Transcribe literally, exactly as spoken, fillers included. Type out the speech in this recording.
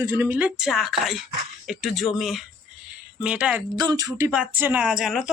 দুজনে মিলে চা খাই একটু জমিয়ে। মেয়েটা একদম ছুটি পাচ্ছে না, জানো তো।